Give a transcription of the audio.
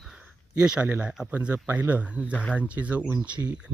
यश आलेलं आहे. आपण जर पाहिलं, झाडांची जर उंची.